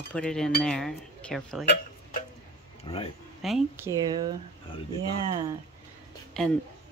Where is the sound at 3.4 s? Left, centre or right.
Centre.